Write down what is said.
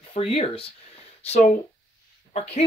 For years. So Arcade.